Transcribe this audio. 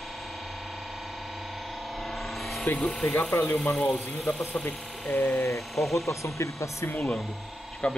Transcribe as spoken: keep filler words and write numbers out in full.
Se pegar para ler o manualzinho, dá para saber é, qual rotação que ele está simulando. De cabeça.